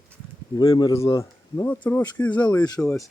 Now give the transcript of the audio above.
Вимерзло. Ну, трошки й залишилось.